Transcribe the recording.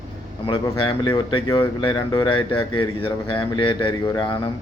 നമ്മളിപ്പോൾ ഫാമിലി ഒറ്റയ്ക്കോ ഇല്ല രണ്ടുപേരായിട്ടൊക്കെ ആയിരിക്കും, ചിലപ്പോൾ ഫാമിലി ആയിട്ടായിരിക്കും, ഒരാണും.